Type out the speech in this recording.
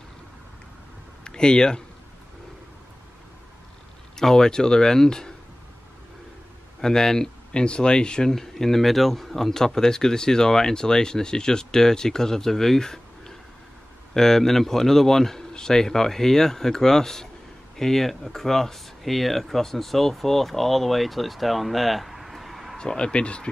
Here, all the way to the other end, and then insulation in the middle on top of this, because this is all right insulation, this is just dirty because of the roof. Then I put another one, say about here, across, here, across, here, across, and so forth, all the way till it's down there. So I've been just